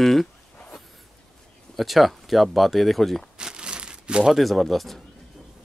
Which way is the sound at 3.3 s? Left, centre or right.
Centre.